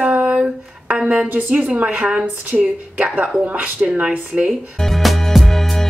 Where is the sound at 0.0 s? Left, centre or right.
Right.